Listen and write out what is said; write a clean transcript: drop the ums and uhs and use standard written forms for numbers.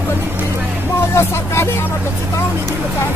निम्ति म यो सरकारले अब चेतावनी दिन चाहन्छु।